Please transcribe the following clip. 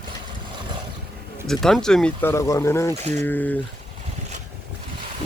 이제 단점이 있다라고 하면은 그